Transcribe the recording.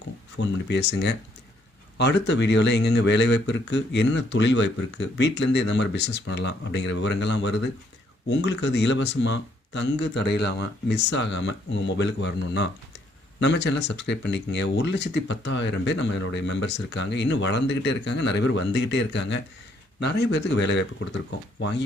Phone பண்ணி பேசுங்க. அடுத்த வீடியோவில் எங்கெங்கே வேலைவாய்ப்பு இருக்குது, என்னென்ன தொழில் வாய்ப்பு இருக்குது, வீட்டிலேருந்து எந்த மாதிரி பிஸ்னஸ் பண்ணலாம் அப்படிங்கிற விவரங்கள்லாம் வருது. உங்களுக்கு அது இலவசமாக தங்கு தடையில்லாமல் மிஸ் ஆகாமல் உங்கள் மொபைலுக்கு வரணுன்னா நம்ம சேனலை சப்ஸ்கிரைப் பண்ணிக்கோங்க. 1,10,000 பேர் நம்மளுடைய மெம்பர்ஸ் இருக்காங்க. இன்னும் வளர்ந்துக்கிட்டே இருக்காங்க, நிறைய பேர் வந்துக்கிட்டே இருக்காங்க. நிறைய பேர்த்துக்கு வேலைவாய்ப்பு கொடுத்துருக்கோம். வாங்கி.